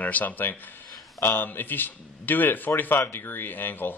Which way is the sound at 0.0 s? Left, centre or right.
Left.